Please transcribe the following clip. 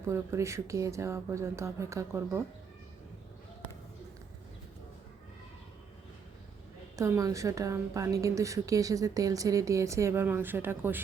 পুরোপুরি শুকিয়ে যাওয়া পর্যন্ত অপেক্ষা করব। তো মাংসটা পানি কিন্তু শুকিয়ে এসেছে, তেল ছেড়ে দিয়েছে। এবার মাংসটা কষিয়ে।